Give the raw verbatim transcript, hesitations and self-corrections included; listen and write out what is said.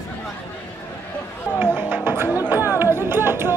Cuando el caballo entra.